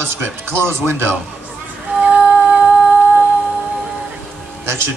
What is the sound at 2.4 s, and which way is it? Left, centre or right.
Humming, right.